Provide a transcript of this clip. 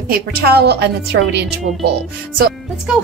Paper towel and then throw it into a bowl. So let's go.